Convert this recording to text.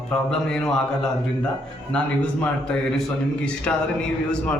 Problem ಏನೂ ಆಗಲ್ಲ. ಅದರಿಂದ ನಾನು ಯೂಸ್ ಮಾಡ್ತಾ ಇದ್ದೀನಿ. ಸೊ ನಿಮ್ಗೆ ಇಷ್ಟ ಆದರೆ ನೀವು ಯೂಸ್.